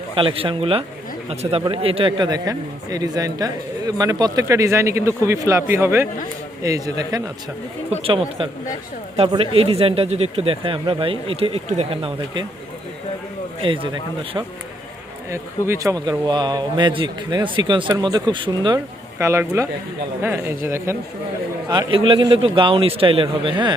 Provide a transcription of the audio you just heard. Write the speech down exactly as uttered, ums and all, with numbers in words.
কালেকশানগুলো। আচ্ছা, তারপরে এটা একটা দেখেন, এই ডিজাইনটা, মানে প্রত্যেকটা ডিজাইনই কিন্তু খুবই ফ্লাপি হবে। এই যে দেখেন, আচ্ছা, খুব চমৎকার। তারপরে এই ডিজাইনটা যদি একটু দেখাই আমরা ভাই, এটা একটু দেখান না আমাদেরকে। এই যে দেখেন দর্শক, খুবই চমৎকার, ওয়াও ম্যাজিক। দেখেন সিকোয়েন্সের মধ্যে খুব সুন্দর কালারগুলো। হ্যাঁ, এই যে দেখেন, আর এগুলো কিন্তু একটু গাউন স্টাইলের হবে। হ্যাঁ।